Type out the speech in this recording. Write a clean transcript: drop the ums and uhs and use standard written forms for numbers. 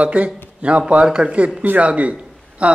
आके यहाँ पार करके फिर आगे। हाँ।